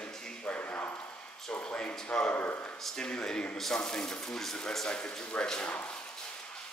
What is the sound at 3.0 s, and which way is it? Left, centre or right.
Speech, centre.